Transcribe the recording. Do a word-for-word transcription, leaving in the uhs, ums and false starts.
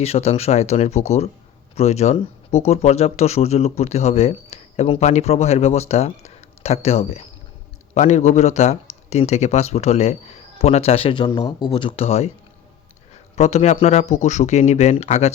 শতাংশ আয়তনের পুকুর প্রয়োজন। পুকুর পর্যাপ্ত সূর্যালোক পড়তে হবে এবং পানি প্রবাহের ব্যবস্থা থাকতে হবে। পানির গভীরতা তিন থেকে পাঁচ ফুট হলে পোনা চাষের জন্য উপযুক্ত হয়। প্রথমে আপনারা পুকুর শুকিয়ে নেবেন, আগাছা।